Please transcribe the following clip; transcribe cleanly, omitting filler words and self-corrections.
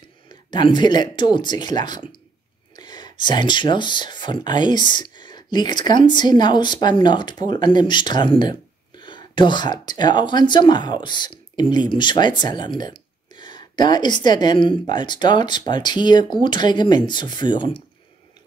Dann will er tot sich lachen. Sein Schloss von Eis liegt ganz hinaus beim Nordpol an dem Strande. Doch hat er auch ein Sommerhaus im lieben Schweizerlande. Da ist er denn bald dort, bald hier gut Regiment zu führen.